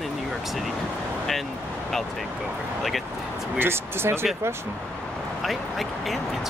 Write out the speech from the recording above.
In New York City, and I'll take over. Like, it's weird. Just answer your question. I am answering.